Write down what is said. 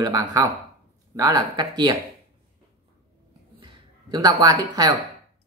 Là bằng 0. Đó là cách chia. Chúng ta qua tiếp theo.